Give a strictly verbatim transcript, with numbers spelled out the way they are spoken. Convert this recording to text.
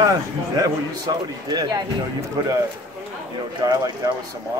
Yeah, well, you saw what he did. Yeah, You know, you put a you know guy like that with some.